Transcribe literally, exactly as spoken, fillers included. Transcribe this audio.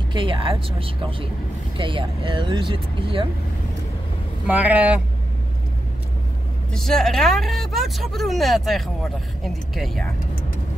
Ikea uit, zoals je kan zien. Ikea uh, zit hier. Maar uh, het is uh, rare boodschappen doen uh, tegenwoordig in de Ikea.